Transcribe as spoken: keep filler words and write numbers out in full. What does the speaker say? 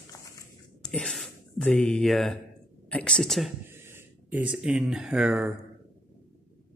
If the uh, Exeter is in her.